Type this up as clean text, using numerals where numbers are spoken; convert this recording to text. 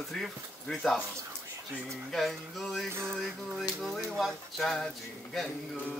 Tribo gritavam: Jinganguli guli guli guli wacha, jinganguli.